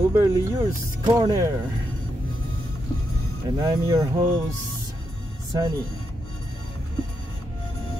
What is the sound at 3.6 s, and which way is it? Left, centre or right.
Speech, centre.